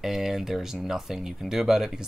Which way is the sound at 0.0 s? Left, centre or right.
Centre.